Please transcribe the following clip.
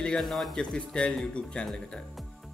පිළිගන්නවා chef style YouTube channel එකට.